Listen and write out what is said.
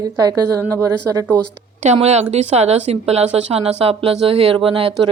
काय काय जणांना बरेच सारे टोच, त्यामुळे अगदी साधा सिंपल असा छान असा आपला जो हेअर बन आहे तो.